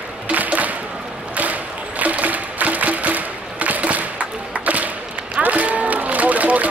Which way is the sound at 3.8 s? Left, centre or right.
Right.